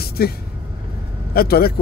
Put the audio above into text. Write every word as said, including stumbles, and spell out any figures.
Eto, rekao.